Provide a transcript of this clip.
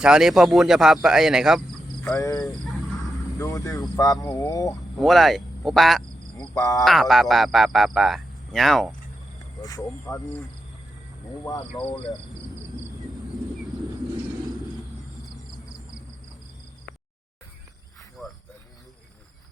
เช้านี้พ่อบูลจะพาไปไหนครับ ไปดูที่ฟาร์มหมู หมูอะไร หมูป่า หมูป่า ป่าป่าป่าป่าป่าเงา ผสมพันธุ์หมูบ้านเราแหละ